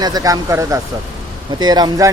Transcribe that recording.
काम करत असतात. मग ते रमजान.